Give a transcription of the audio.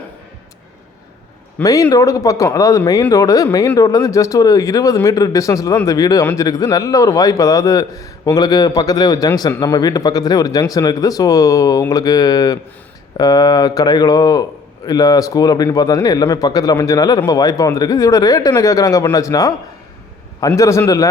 Main ரோடுக்கு பக்கம், அதாவது மெயின் ரோட்லேருந்து ஜஸ்ட் ஒரு 20 மீட்டர் டிஸ்டன்ஸில் தான் இந்த வீடு அமைஞ்சிருக்குது. நல்ல ஒரு வாய்ப்பு. அதாவது உங்களுக்கு பக்கத்துலேயே ஒரு ஜங்ஷன், நம்ம வீட்டு பக்கத்துலேயே ஒரு ஜங்ஷன் இருக்குது. ஸோ உங்களுக்கு கடைகளோ இல்லை ஸ்கூல் அப்படின்னு பார்த்தாங்கன்னா எல்லாமே பக்கத்தில் அமைஞ்சனால ரொம்ப வாய்ப்பாக வந்திருக்கு. இதோட ரேட் என்ன கேட்குறாங்க அப்படின்னாச்சுன்னா 5.5 சென்ட்.